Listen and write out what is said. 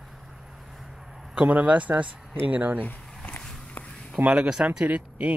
Kommer den väsnas? Ingen aning. Kommer alla gå samtidigt?